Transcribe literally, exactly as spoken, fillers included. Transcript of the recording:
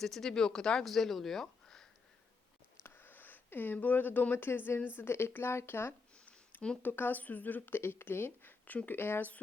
De bir o kadar güzel oluyor. Ee, bu arada domateslerinizi de eklerken mutlaka süzdürüp de ekleyin. Çünkü eğer su